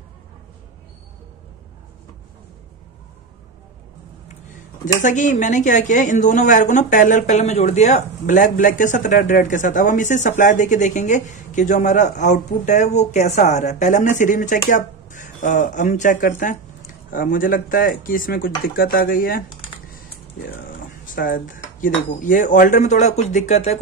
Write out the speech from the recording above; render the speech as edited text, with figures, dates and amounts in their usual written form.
जैसा कि मैंने क्या किया, इन दोनों वायर को ना पैरेलल पैरेलल में जोड़ दिया, ब्लैक ब्लैक के साथ, रेड रेड के साथ। अब हम इसे सप्लाई देके देखेंगे कि जो हमारा आउटपुट है वो कैसा आ रहा है। पहले हमने सीरीज में चेक किया, अब हम चेक करते हैं। मुझे लगता है कि इसमें कुछ दिक्कत आ गई है शायद। ये देखो, ये ऑल्टर में थोड़ा कुछ दिक्कत है।